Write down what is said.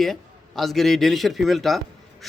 আজকের এই ডেনিশের ফিমেলটা।